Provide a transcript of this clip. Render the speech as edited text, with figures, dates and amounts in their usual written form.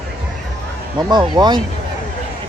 Mama, wine.